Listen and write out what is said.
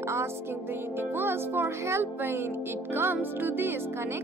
Asking the universe for help when it comes to this connection.